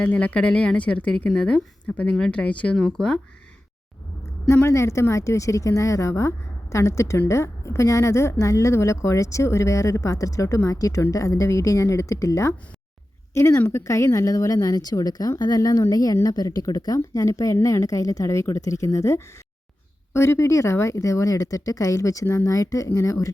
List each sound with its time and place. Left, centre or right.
0.0 s a woman's voice: left
4.4 s a woman's voice: left